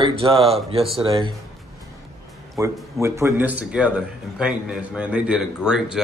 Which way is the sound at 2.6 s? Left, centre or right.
Centre.